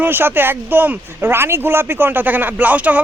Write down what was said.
সাথে একদম রানী গোলাপি কন্টা। দেখেন ব্লাউজটা হবে।